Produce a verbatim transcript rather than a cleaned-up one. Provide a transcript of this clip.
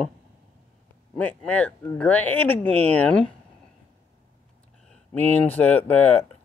Make America great again means that that.